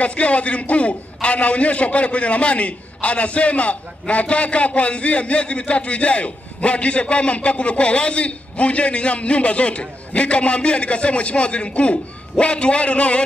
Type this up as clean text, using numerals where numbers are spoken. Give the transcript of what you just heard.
Nikasikia waziri mkuu anaonyeshwa pale kwenye ramani, anasema nataka kuanzia miezi 3 ijayo muhakikishe kwamba mpaka umekuwa wazi, vunjeni nyumba zote. Nikamwambia, nikasema, Mheshimiwa Waziri Mkuu, watu wale unao